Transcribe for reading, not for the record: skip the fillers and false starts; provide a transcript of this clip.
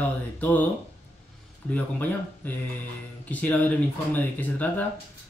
De todo, lo iba a acompañar. Quisiera ver el informe de qué se trata.